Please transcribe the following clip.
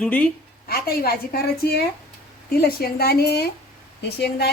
जुडी. आता ही भाजी करायची आहे. तिला शेंगदाणे, हे शेंगदाणे.